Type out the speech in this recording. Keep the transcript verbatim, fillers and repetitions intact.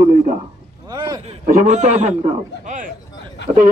उलयता अशें म्हणून तो सांगता. आतां.